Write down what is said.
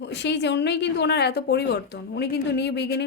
সেই জন্যই কিন্তু ওনার এত পরিবর্তন। উনি কিন্তু নিউ বিগিনিং।